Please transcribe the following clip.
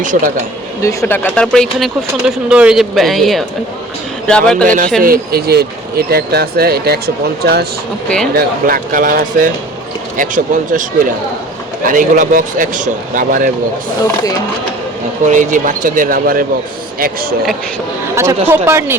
200 টাকা। 200 টাকা। তারপরে এখানে খুব সুন্দর সুন্দর এই যে রাবার কালেকশন। এই যে এটা একটা আছে, এটা 150। ওকে। এটা ব্ল্যাক কালার আছে, 150 করে। আর এইগুলা বক্স 100, রাবারের বক্স। ওকে। তারপর এই যে বাচ্চাদের রাবারের বক্স 100। 100। আচ্ছা, 50 টাকা। খোপার।